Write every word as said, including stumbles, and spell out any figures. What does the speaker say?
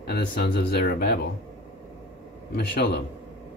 And the sons of Zerubbabel, Meshullam.